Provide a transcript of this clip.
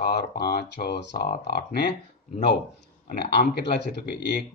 4, 5, 6, 7, 8 ને 9. અને આમ કેટલા છે? તો કે 1.